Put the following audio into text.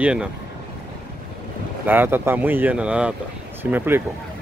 Llena. La data está muy llena, la data. ¿Sí me explico?